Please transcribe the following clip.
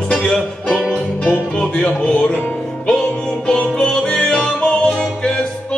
Con un poco de amor, con un poco de amor que estoy.